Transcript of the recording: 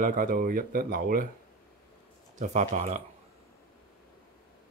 啦，搞到一扭咧就發白啦。